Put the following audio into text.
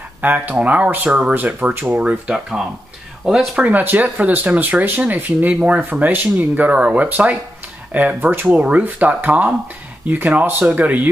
act on our servers at virtualroof.com. Well, that's pretty much it for this demonstration. If you need more information, you can go to our website at virtualroof.com. You can also go to